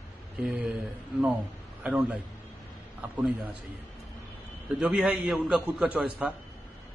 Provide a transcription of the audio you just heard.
कि no, I don't like, आपको नहीं जाना चाहिए। तो जो भी है, ये उनका खुद का चॉइस था।